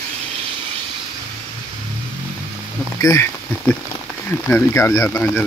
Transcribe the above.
Okay मैं भी घर जाता हूँ।